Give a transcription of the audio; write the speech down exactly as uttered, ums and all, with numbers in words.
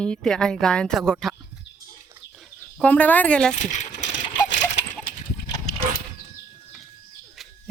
इथे आहे गायांचा गोठा. कोंबड्या बाहेर गेल्या असतील.